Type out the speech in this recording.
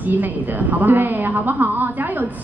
美的，好不好？对，好不好？哦，只要有。